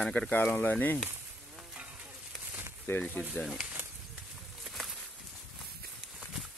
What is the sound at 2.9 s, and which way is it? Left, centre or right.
Speech, left.